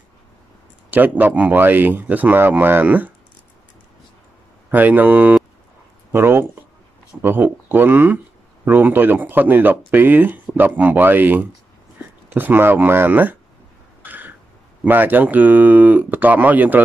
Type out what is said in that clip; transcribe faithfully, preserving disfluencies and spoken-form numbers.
ចុចដប់ប្រាំបីទៅស្មើប្រមាណណាហើយនឹងរកពហុគុណរួមតូចបំផុតនៃដប់ពីរ ដប់ប្រាំបីទៅស្មើប្រមាណណាបាទអញ្ចឹងគឺបន្ទាប់មកយើងត្រូវ។